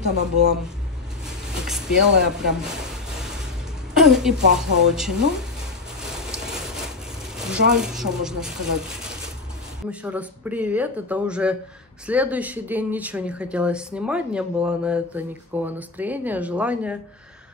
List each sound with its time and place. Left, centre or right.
0.1 s speech: right
1.5 s vehicle: centre
2.2 s a sound: centre
3.9 s speech: centre
6.3 s a sound: centre
7.7 s speech: centre